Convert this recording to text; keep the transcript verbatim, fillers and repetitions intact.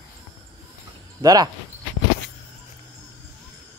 धरा.